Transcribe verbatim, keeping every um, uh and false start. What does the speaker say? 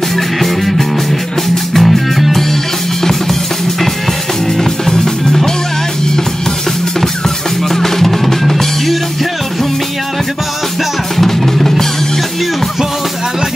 Alright. You don't care for me, I don't care about that. You got new phone, I like.